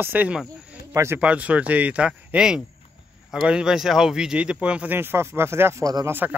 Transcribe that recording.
Vocês, mano, participaram do sorteio aí, tá? Hein? Agora a gente vai encerrar o vídeo aí, depois a gente vai fazer a foto da nossa casa.